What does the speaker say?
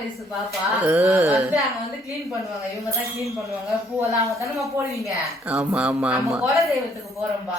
வயசு பாப்பா வந்து அங்க வந்து க்ளீன் பண்ணுவாங்க. இவங்க தான் க்ளீன் பண்ணுவாங்க. பூவெல்லாம் அவங்க தானே போடுவீங்க. ஆமா ஆமா. நம்ம குல தெய்வத்துக்கு போறோம்பா.